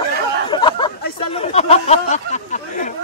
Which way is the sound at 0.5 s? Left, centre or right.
Centre.